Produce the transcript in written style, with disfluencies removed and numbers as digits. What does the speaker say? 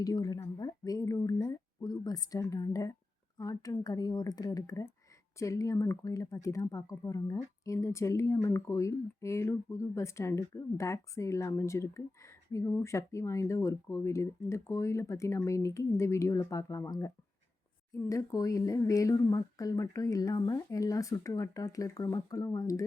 வீடியோவில் நம்ம வேலூரில் புது பஸ் ஸ்டாண்டாண்ட ஆற்றங்கரையோரத்தில் இருக்கிற செல்லியம்மன் கோயிலை பற்றி தான் பார்க்க போகிறோங்க. இந்த செல்லியம்மன் கோயில் வேலூர் புது பஸ் ஸ்டாண்டுக்கு பேக் சைடில் அமைஞ்சிருக்கு. மிகவும் சக்தி வாய்ந்த ஒரு கோவில் இது. இந்த கோயிலை பற்றி நம்ம இன்றைக்கி இந்த வீடியோவில் பார்க்கலாம் வாங்க. இந்த கோயிலில் வேலூர் மக்கள் மட்டும் இல்லாமல் எல்லா சுற்று வட்டாரத்தில் இருக்கிற மக்களும் வந்து.